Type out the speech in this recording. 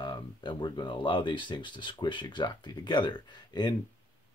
And we're going to allow these things to squish exactly together. And